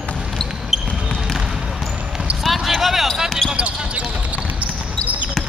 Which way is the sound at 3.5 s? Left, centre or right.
Right.